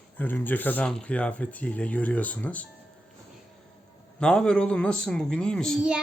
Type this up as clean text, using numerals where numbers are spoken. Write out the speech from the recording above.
Örümcek Adam kıyafetiyle görüyorsunuz. Ne haber oğlum, nasılsın bugün, iyi misin?